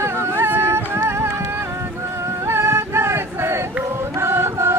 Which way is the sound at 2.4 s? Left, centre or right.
Right.